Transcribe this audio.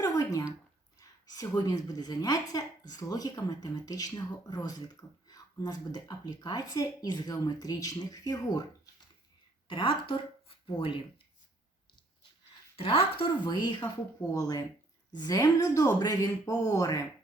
Доброго дня! Сьогодні у нас буде заняття з логіко-математичного розвитку. У нас буде аплікація із геометричних фігур. Трактор в полі. Трактор виїхав у поле. Землю добре він пооре.